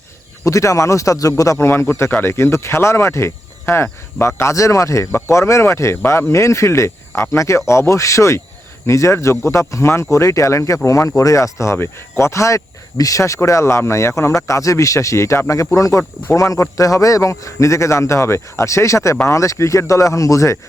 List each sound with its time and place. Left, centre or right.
0.4 s speech: left
1.5 s speech: left